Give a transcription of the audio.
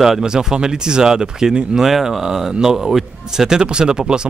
Mas é uma forma elitizada, porque não é 70% da população.